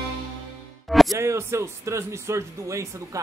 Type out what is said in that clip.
E aí, os seus transmissores de doença do caralho.